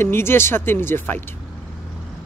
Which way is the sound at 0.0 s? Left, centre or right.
Left.